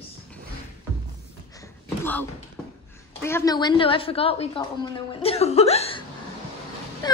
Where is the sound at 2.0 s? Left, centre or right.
Centre.